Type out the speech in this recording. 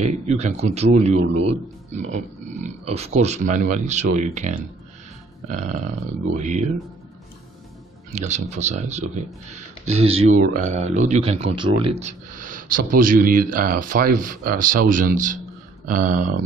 You can control your load, of course manually, so you can go here, just emphasize. Okay, this is your load, you can control it. Suppose you need 5,000.